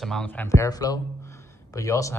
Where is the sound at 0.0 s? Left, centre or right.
Centre.